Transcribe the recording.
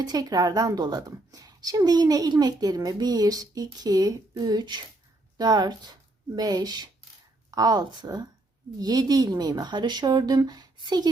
Tekrardan doladım. Şimdi yine ilmeklerimi 1, 2, 3, 4, 5, 6, 7 ilmeğimi haroşa ördüm. 8.